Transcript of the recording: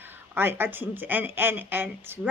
I tend to, and it's